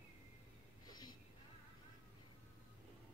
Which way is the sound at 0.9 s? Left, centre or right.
Centre.